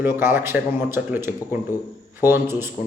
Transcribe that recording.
కాలక్షేపం ముచ్చట్లు చెప్పుకుంటూ ఫోన్ చూసుకుంటూ.